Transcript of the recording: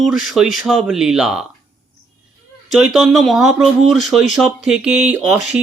শৈশব লীলা। চৈতন্য মহাপ্রভুর শৈশব থেকেই অসীম।